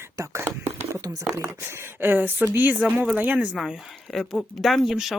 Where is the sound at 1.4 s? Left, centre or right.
Right; by 3.5 s centre.